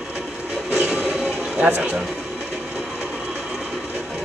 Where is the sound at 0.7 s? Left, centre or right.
Right.